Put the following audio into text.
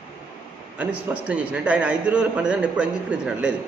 అని స్పష్టం చేసిన. అంటే ఆయన 5 రోజుల పనిదినాన్ని ఎప్పుడు అంగీకరించడం లేదు.